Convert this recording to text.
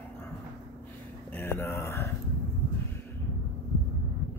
And